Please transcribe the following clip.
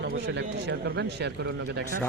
অবশ্যই লাইভটি শেয়ার করবেন, শেয়ার করে অন্যকে দেখার।